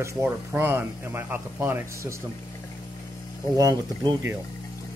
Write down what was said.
Freshwater prawn in my aquaponics system along with the bluegill.